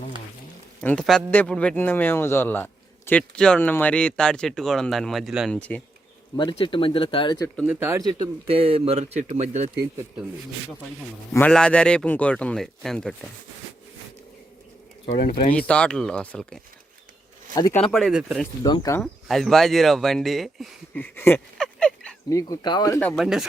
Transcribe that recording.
ఇంత పెద్ద ఎప్పుడు పెట్టిందో మేము చూడాల. చెట్టు చూడండి, మరి తాటి చెట్టు కూడా ఉంది దాని మధ్యలో నుంచి. మర్రి చెట్టు మధ్యలో తాడి చెట్టు ఉంది. తాడి చెట్టు మర్రి చెట్టు మధ్యలో తేనె చెట్టు ఉంది. మళ్ళీ అదే రేపు ఇంకోటి ఉంది తేనె. చూడండి ఫ్రెండ్స్, ఈ తోటల్లో అసలుకి. అది కనపడేది ఫ్రెండ్స్ డొంక. అది బాజీరావు బండి. మీకు కావాలంటే ఆ బండి.